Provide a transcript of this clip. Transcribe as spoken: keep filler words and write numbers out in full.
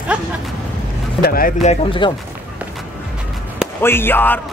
डराए तो जाए कम से कम। ओए यार।